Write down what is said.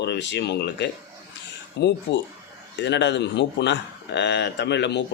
ஒரு விஷயம் உங்களுக்கு. மூப்பு, இது என்னடா அது மூப்புனா? தமிழில் மூப்பு.